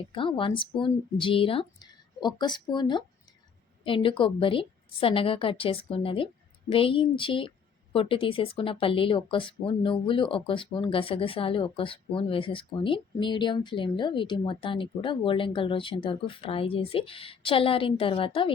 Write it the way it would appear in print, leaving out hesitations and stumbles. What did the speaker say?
1 spoon జీరా, 1 spoon ఎండు కొబ్బరి సన్నగా కట్ చేసుకున్నది, వేయించి పొట్టు తీసేసుకున్న పల్లీలు 1 స్పూన్, నువ్వులు 1 స్పూన్, గసగసాలు 1 స్పూన్ వేసేసుకొని మీడియం ఫ్లేమ్లో వీటి మొత్తాన్ని కూడా గోల్డెన్ కలర్ వచ్చేంత వరకు ఫ్రై చేసి చల్లారిన తర్వాత.